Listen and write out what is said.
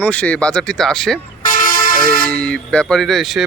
মানুষ এই বাজারটিতে আসে, এই ব্যাপারীরা এসে।